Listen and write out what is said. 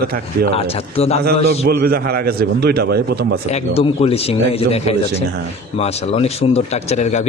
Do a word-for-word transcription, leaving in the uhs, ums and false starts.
থাকতে হবে। আচ্ছা, তো দাঁত বয়স? তাছাড়া লোক বলবে যে হারা গেছে। দুইটা ভাই, প্রথম বাচ্চা দিল। একদম কলিসিং না, এই যে দেখাই একদম কলিসিং, যাচ্ছে। হ্যাঁ। মাশাআল্লাহ, অনেক সুন্দর টাকচারের গাভী।